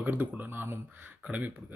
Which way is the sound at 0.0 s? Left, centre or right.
Right.